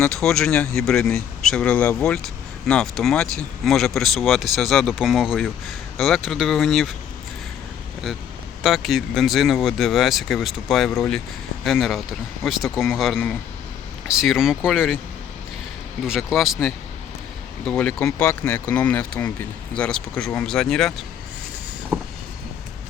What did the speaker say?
Надходження: гібридний Chevrolet Volt на автоматі, може пересуватися за допомогою електродвигунів, так і бензинового ДВС, який виступає в ролі генератора. Ось в такому гарному сірому кольорі. Дуже класний, доволі компактний, економний автомобіль. Зараз покажу вам задній ряд.